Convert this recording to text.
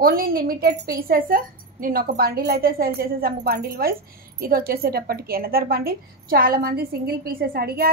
Only limited pieces. నేను ఒక bundle అయితే సేల్ చేసేసాము బండిల్ వైజ్. ఇది వచ్చేసేటప్పటికి ఎనదర్ బండిల్. చాలా మంది సింగిల్ పీసెస్ అడిగారు.